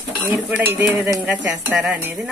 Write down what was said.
మీరు కూడా ఇదే విధంగా చేస్తారా అనేది.